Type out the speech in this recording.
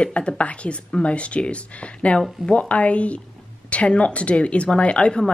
At the back is most used. Now, what I tend not to do is when I open my